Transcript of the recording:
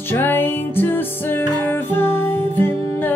Trying to survive in